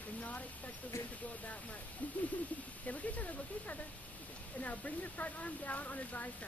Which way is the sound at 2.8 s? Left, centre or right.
Left.